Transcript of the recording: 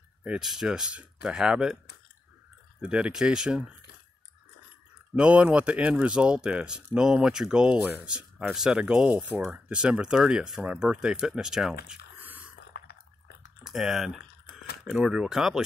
It's just the habit, the dedication, knowing what the end result is, knowing what your goal is. I've set a goal for December 30th for my birthday fitness challenge. And in order to accomplish